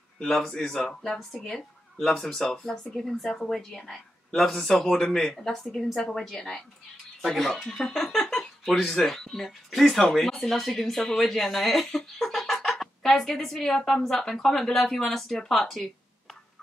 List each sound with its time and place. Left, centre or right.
0.2 s speech: centre